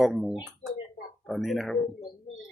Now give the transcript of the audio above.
อกหมู ตอนนี้นะครับผม